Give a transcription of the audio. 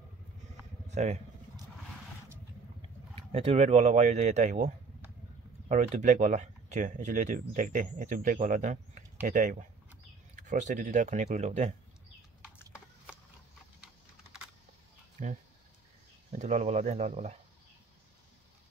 Sabi. Etu red wala wire tu yate ahibo. Aro etu black wala, actually etu black de, etu black wala tu yate ahibo. First etu duita connect kuri lobo de. Etu lal wala de, lal wala.